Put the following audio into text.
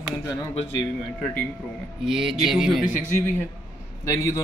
Phone जो है ना बस जेबी में 13 प्रो में। ये 256 GB है। Then ये।